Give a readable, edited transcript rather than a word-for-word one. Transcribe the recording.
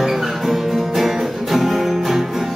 (no speech)